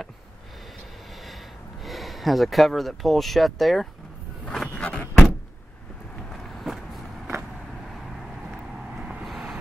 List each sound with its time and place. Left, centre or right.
1.9 s speech: centre
4.7 s door: centre
6.3 s vehicle: centre